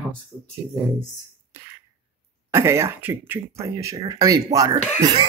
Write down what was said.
House for 2 days. Okay, yeah, drink plenty of sugar. I mean, water.